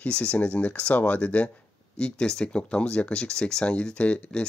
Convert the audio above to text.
Hisse senedinde kısa vadede ilk destek noktamız yaklaşık 87 TL.